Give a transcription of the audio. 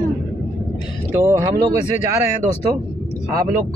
तो हम लोग ऐसे जा रहे हैं दोस्तों, आप लोग।